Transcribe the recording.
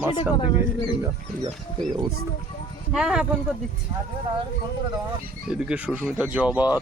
মাঝখান থেকে এই গাছটা এই অবস্থা। হ্যাঁ হ্যাঁ, ফোন করে দিচ্ছি। এদিকে সুস্মিতা জবা।